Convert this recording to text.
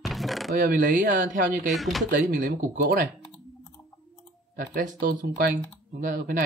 Bây giờ mình lấy theo như cái công thức đấy thì mình lấy một cục gỗ này, đặt redstone xung quanh chúng ta có cái này.